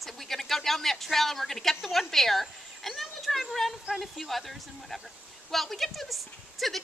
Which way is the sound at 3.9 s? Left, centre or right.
Centre.